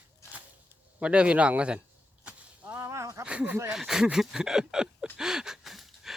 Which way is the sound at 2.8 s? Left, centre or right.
Right.